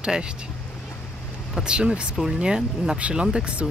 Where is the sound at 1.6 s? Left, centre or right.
Centre.